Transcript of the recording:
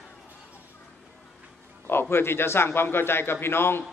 ก็เพื่อที่จะสร้างความเข้าใจกับพี่น้อง